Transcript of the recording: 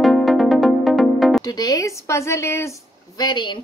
Today's puzzle is very